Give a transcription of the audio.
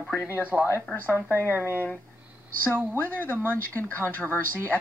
Previous life or something? I mean... So whither the Munchkin controversy at